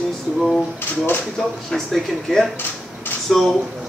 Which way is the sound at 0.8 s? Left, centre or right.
Left.